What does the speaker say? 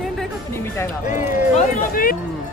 年齢確認みたいな。